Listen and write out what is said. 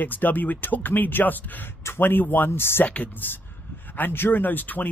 It took me just 21 seconds. And during those 20